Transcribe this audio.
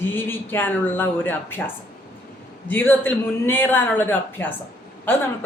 ജീവിക്കാനുള്ള ഒരു അഭ്യാസം, ജീവിതത്തിൽ മുന്നേറാനുള്ളൊരു അഭ്യാസം, അത് നമ്മൾ.